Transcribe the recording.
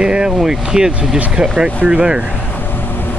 Yeah, when we were kids, we just cut right through there.